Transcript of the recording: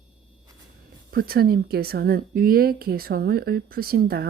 부처님께서는 위의 게송을 읊으신 다음.